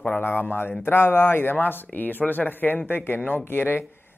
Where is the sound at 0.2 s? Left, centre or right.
Left.